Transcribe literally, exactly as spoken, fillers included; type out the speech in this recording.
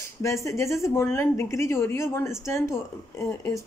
वैसे जैसे जैसे bond length decrease हो रही है और बॉन्ड स्ट्रेंथ।